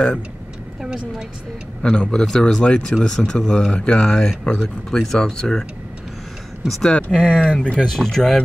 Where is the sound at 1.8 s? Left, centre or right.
Left.